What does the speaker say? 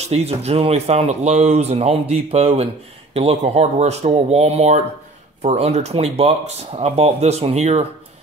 These are generally found at Lowe's and Home Depot and your local hardware store, Walmart, for under 20 bucks. I bought this one here.